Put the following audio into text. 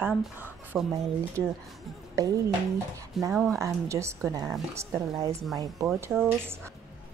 Pump for my little baby. Now I'm just gonna sterilize my bottles.